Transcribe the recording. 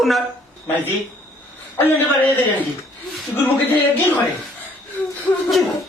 না। মাইজি, আমি এটা বাইরে দেখেন কি? ইগুর মুখে দিয়ে কি করে?